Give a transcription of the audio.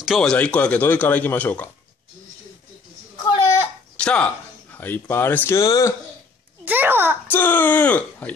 今日はじゃあ1個だけどれからいきましょうか。これ。きた。ハイパーレスキューゼロ 2。はい。